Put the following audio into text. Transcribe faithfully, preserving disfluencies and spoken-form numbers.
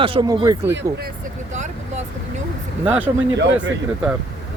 Нашому У нас є виклику? прес-секретар, будь ласка, до нього всі. Нащо мені Я прес-секретар?